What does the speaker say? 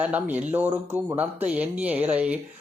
நம் எல்லோருக்கும் உணர்த்த எண்ணிய இறை.